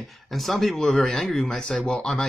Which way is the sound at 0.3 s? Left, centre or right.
Centre.